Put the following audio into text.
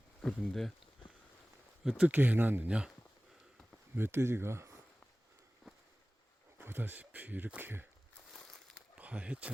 그런데 어떻게 해놨느냐? 멧돼지가 보다시피 이렇게 파헤쳐.